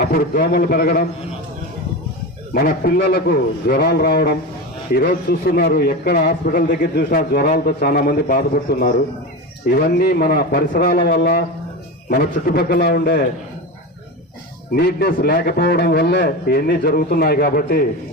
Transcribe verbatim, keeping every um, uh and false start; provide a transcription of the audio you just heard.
అప్పుడు దోమలు పెరగడం, మన పిల్లలకు జ్వరాలు రావడం. ఈరోజు చూస్తున్నారు, ఎక్కడ హాస్పిటల్ దగ్గర చూసినా జ్వరాలతో చాలా మంది బాధపడుతున్నారు. ఇవన్నీ మన పరిసరాల వల్ల, మన చుట్టుపక్కల ఉండే నీట్నెస్ లేకపోవడం వల్లే ఇవన్నీ జరుగుతున్నాయి కాబట్టి.